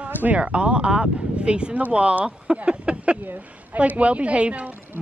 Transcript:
We are all up, facing the wall. Yeah, it's up to you. Like well behaved.